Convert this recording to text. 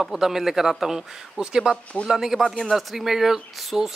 पौधा मैं लेकर आता हूँ। उसके बाद फूल आने के बाद ये नर्सरी में 100 से